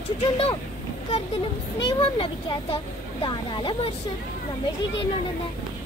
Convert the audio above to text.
കേട്ടിട്ടുണ്ടോ? കരുതലും സ്നേഹവും ലഭിക്കാത്ത ധാരാളം മനുഷ്യർ നമ്മുടെ ഇടയിലുണ്ടെന്ന്.